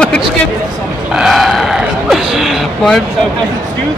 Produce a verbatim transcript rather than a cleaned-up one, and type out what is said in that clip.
My.